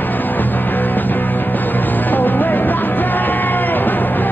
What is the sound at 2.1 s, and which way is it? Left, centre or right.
Music, left.